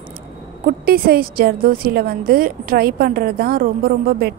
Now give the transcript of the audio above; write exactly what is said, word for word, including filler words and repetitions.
குட்டி சைஸ் ஜர்தோசியில் வந்து ட்ரை பண்ணுறது தான் ரொம்ப ரொம்ப பெட்டர்.